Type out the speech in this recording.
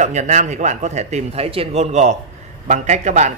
Động Nhật Nam thì các bạn có thể tìm thấy trên Google bằng cách các bạn.